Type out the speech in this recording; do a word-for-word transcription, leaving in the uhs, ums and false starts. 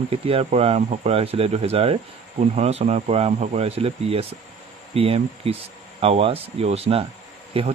কেতিয়াৰ পৰা আৰম্ভ কৰা হৈছিলে? দুহেজাৰ পোন্ধৰ চনৰ পৰা আৰম্ভ কৰা হৈছিলে P S P M Awas Yojana. শেহতীয়া।